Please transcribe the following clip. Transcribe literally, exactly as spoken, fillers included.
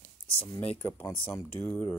some makeup on some dude or.